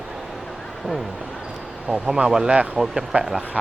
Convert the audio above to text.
โอ้พอมาวันแรกเขายังแปะราคา